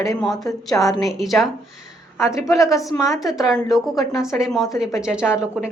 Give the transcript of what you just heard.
મોત, ચારને ઈજા. આ ટ્રિપલ અકસ્માત, ત્રણ લોકો ઘટના સ્થળે મોત નિપજ્યા, ચાર લોકોને.